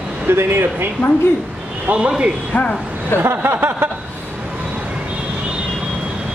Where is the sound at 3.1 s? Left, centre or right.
Right.